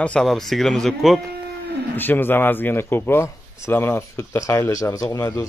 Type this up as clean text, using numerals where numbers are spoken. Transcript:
Sababi sigirimiz ko'p, ishimiz ham ozgina ko'proq. Sizlar bilan shu yerda xayrlashamiz, hurmatli.